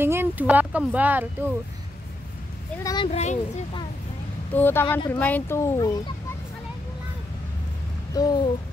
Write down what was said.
Ingin dua kembar tuh. Itu taman bermain. Tuh. Tuh taman bermain tuh. Tuh.